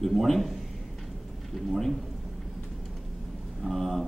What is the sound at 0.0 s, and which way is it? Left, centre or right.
A man's voice, centre.